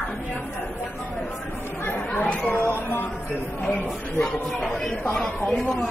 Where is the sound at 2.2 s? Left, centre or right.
Left.